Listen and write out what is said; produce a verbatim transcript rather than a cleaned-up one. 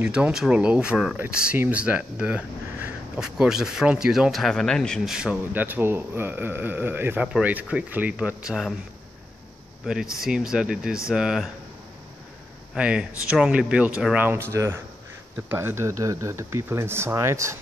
You don't roll over. It seems that the, of course, the front, you don't have an engine, so that will uh, uh, evaporate quickly. But um, but it seems that it is uh, I strongly built around the the, the, the, the, the people inside.